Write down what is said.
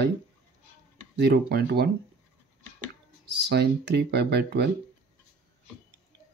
0.1 sine 3 pi by 12.